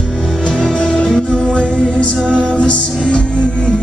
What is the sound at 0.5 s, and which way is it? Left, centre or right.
Music, centre.